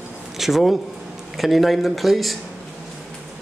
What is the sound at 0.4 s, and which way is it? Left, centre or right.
A woman's voice, centre.